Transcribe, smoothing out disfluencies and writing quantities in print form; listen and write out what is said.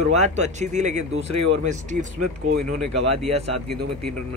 शुरुआत तो अच्छी थी, लेकिन दूसरे ओवर में स्टीव स्मिथ को इन्होंने गवा दिया। 7 गेंदों में 3 रन।